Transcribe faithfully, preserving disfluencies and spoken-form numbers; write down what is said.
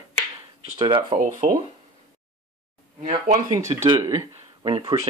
Just do that for all four. Now, one thing to do when you're pushing